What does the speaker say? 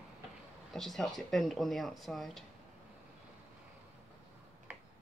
That just helps it bend on the outside.